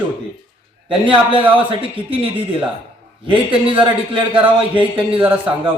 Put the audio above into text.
होते, त्यांनी आपल्या गावासाठी किती निधी दिला हेही त्यांनी जरा डिक्लेअर करावं, हेही त्यांनी जरा सांगावं.